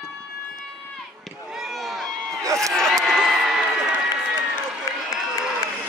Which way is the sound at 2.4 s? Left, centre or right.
Right.